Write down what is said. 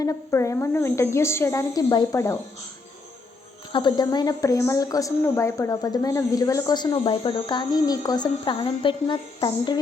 ప్రేమను ఇంట్రడ్యూస్ చేయడానికి భయపడవు. అబద్ధమైన ప్రేమల కోసం నువ్వు భయపడవు, అబద్ధమైన విలువల కోసం నువ్వు భయపడవు. కానీ నీ కోసం ప్రాణం పెట్టిన తండ్రి.